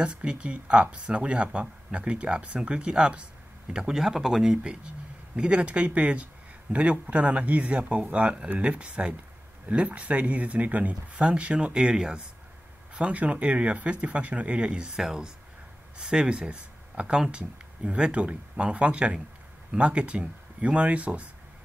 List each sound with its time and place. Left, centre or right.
0.0 s speech: centre
5.3 s speech: right
12.9 s speech: right